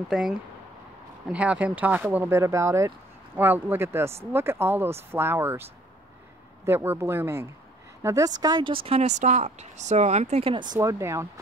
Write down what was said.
Thing and have him talk a little bit about it. Well, look at this. Look at all those flowers that were blooming. Now this guy just kind of stopped, so I'm thinking it slowed down.